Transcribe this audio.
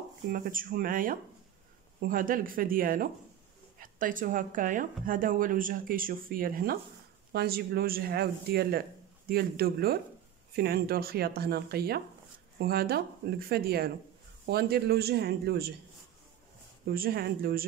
كما كتشوفوا معايا، وهذا القفا ديالو حطيته هكايا. هذا هو الوجه كيشوف فيا لهنا. غنجيب الوجه عاود ديال ال doublure فين عنده الخياطة هنا نقية، وهذا القفا ديالو، وغندير الوجه عند الوجه، الوجه عند الوجه.